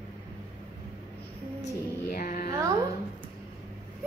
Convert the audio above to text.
Ciao.